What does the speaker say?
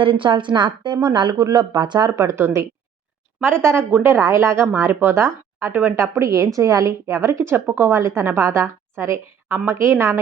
ఆదరించాల్సిన అత్తేమో నలుగురిలో బజారు పడుతుంది. మరి తన గుండె రాయిలాగా మారిపోదా? అటువంటప్పుడు ఏం చేయాలి? ఎవరికి చెప్పుకోవాలి తన బాధ? సరే, అమ్మకి నాన్న.